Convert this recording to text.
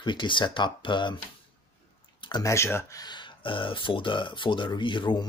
Quickly set up a measure for the room.